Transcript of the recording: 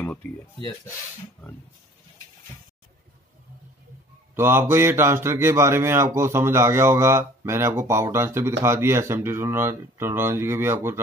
होती है। Yes sir. हाँ जी। तो आपको ये ट्रांजिस्टर के बारे में आपको समझ आ गया होगा। मैंने आपको पावर ट्रांजिस्टर भी दिखा दिया, SMT technology के भी आपको।